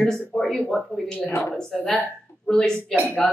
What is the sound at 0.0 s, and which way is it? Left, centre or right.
A woman's voice, centre.